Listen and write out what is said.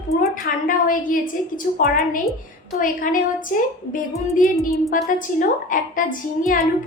পুরো ঠান্ডা হয়ে গিয়েছে, কিছু করার নেই। তো এখানে হচ্ছে বেগুন দিয়ে নিম পাতা ছিল, একটা ঝিঙে আলু।